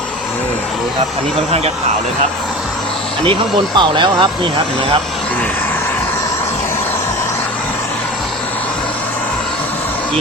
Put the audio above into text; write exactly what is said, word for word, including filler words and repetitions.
นี่ดูครับ อันนี้ค่อนข้างจะขาวเลยครับ อันนี้ข้างบนเป่าแล้วครับนี่ครับเห็นไหมครับนี่